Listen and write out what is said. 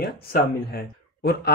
शामिल है। और।